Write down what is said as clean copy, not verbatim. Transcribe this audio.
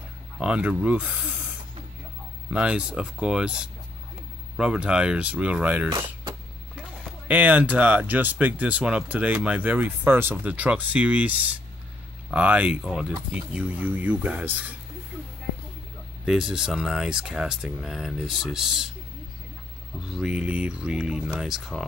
On the roof. Nice, of course. Rubber tires, real riders. And just picked this one up today, my very first of the truck series. Oh, this, you guys. This is a nice casting, man. This is really, really nice car.